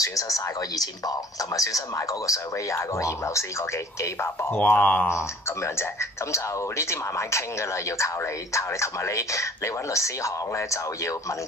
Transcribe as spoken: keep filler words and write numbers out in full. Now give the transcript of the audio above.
損失晒嗰二千磅，同埋損失埋嗰個 surveyor 嗰個驗樓師嗰幾幾百磅。哇！咁樣啫，咁就呢啲慢慢傾㗎啦，要靠你靠你，同埋你你揾律師行咧就要問。